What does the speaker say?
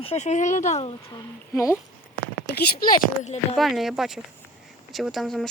Щось виглядало чорне. Ну, Якісь плечі виглядають. Буквально я бачив. Чи там за машиною.